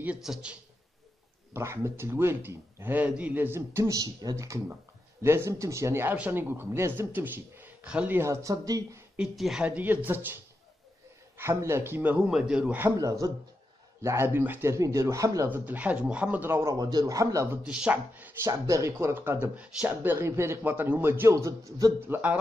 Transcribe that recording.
زطشي برحمة الوالدين. هذه لازم تمشي، هذه الكلمة لازم تمشي، يعني عارف شنو نقول لكم، لازم تمشي، خليها تصدي اتحادية زطشي. حملة كيما هما داروا حملة ضد لاعبين محترفين، داروا حملة ضد الحاج محمد روراوة، داروا حملة ضد الشعب، الشعب باغي كرة قدم، الشعب باغي فريق وطني، هما جاو ضد الآراء.